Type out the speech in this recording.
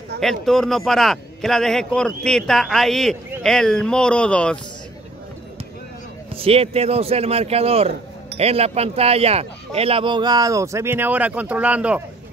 El turno para que la deje cortita ahí el Moro 2. 7-2 el marcador. En la pantalla, el abogado se viene ahora controlando.